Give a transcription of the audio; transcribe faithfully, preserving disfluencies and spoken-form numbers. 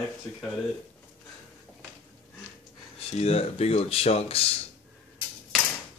To cut it. See that big old chunks.